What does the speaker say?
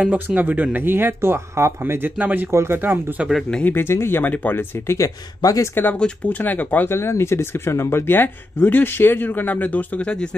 Unboxing का video नहीं है तो आप हमें जितना मर्जी कॉल करते हो हम दूसरा प्रोडक्ट नहीं भेजेंगे, ये हमारी पॉलिसी है, ठीक है। बाकी इसके अलावा कुछ पूछना है तो कॉल कर लेना, नीचे डिस्क्रिप्शन नंबर दिया है। वीडियो शेयर जरूर करना अपने दोस्तों के साथ जिसने।